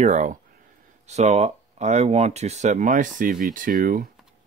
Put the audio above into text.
So I want to set my CV2.